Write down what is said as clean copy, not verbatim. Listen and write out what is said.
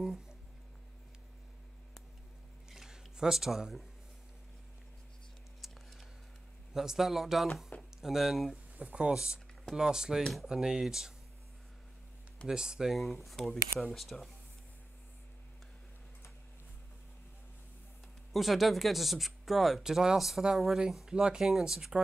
First time. That's that lot done. And then, of course, lastly, I need this thing for the thermistor. Also, don't forget to subscribe. Did I ask for that already? Liking and subscribing.